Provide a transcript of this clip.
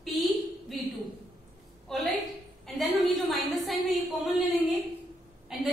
PV2, alright. And then हम ये जो माइनस साइन है ये कॉमन ले लेंगे। And then